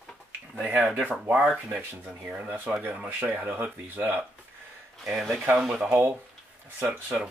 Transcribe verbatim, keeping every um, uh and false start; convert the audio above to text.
They have different wire connections in here, and that's why I got. I'm going to show you how to hook these up. And they come with a whole set, set of